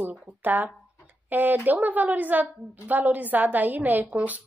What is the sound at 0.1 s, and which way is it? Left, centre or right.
A woman's voice, right.